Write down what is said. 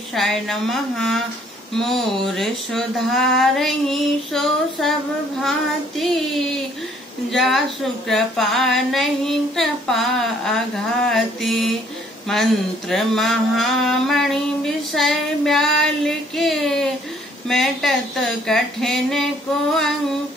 नमः। मोर सुधारही सो सब भांति, जासु कृपा नहीं कृपा अघाती। मंत्र महामणि विषय ब्याल के, मेटत कठिन को अंक।